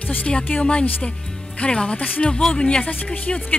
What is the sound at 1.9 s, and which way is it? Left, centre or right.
Speech, left.